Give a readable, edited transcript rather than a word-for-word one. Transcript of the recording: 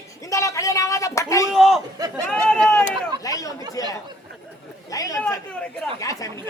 இந்த அளவு கல்யாணம் ஆகாத பட்டை. நாராயணம். லைன்ல வந்துச்சு, லைன்ல என்ன வார்த்தை உரைக்கிறார்? யார் சாமி நீங்க?